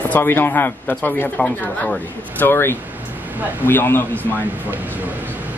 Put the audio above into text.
That's why we don't have, that's why we have problems with authority. Dory, We all know he's mine before he's yours.